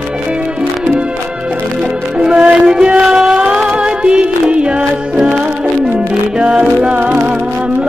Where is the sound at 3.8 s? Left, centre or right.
Right.